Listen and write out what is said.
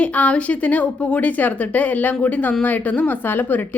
ആവശ്യത്തിന് ഉപ്പ് കൂടി ചേർത്തിട്ട് എല്ലാം കൂടി നന്നായിട്ടൊന്ന് മസാല പുരട്ടി.